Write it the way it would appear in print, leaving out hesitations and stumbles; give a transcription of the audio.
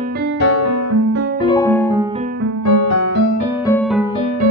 (no speech)